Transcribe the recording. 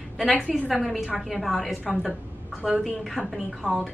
The next pieces I'm going to be talking about is from the clothing company called